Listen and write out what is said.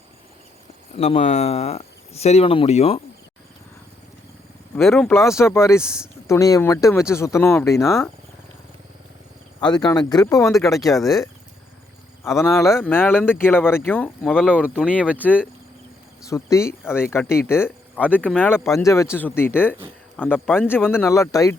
நம்ம சரி பண்ண முடியும். வெறும் பிளாஸ்டர் பாரிஸ் துணியை மட்டும் வச்சு சுற்றணும் அப்படின்னா அதுக்கான க்ரிப்பு வந்து கிடைக்காது. அதனால் மேலேருந்து கீழே வரைக்கும் முதல்ல ஒரு துணியை வச்சு சுற்றி அதை கட்டிட்டு, அதுக்கு மேலே பஞ்சை வச்சு சுற்றிட்டு, அந்த பஞ்சு வந்து நல்லா டைட்.